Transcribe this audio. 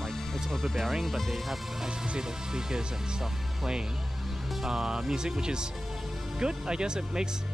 Like, it's overbearing, but they have, as you can see, the speakers and stuff playing music, which is good. I guess it makes